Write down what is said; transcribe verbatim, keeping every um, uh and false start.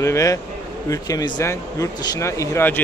Ve ülkemizden yurt dışına ihraç.